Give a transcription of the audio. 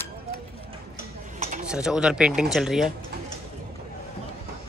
अच्छा, उधर पेंटिंग चल रही है।